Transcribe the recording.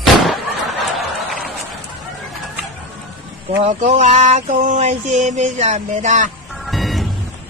Kokowa kowai si bisa beda.